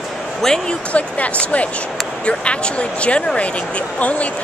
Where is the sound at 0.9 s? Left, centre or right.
Left.